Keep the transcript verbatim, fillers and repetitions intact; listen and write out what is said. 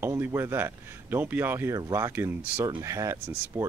Only wear that. Don't be out here rocking certain hats and sport.